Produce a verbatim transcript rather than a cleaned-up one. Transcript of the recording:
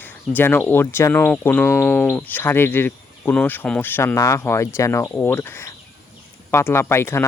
যেন ওর যেন কোনো শারীরিক কোনো সমস্যা না হয়, যেন ওর পাতলা পায়খানা।